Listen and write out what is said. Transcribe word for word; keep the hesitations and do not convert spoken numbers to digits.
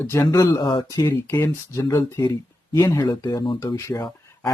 General theory, Keynes general theory ಏನ್ ಹೇಳುತ್ತೆ ಅನ್ನುವಂಥ ವಿಷಯ.